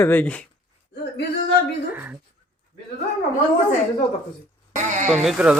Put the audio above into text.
ભેગી. બીજું તો બીજું. બીજું તો એમાં મન કેવું છે જો તો ખુશી. તો મિત્રો.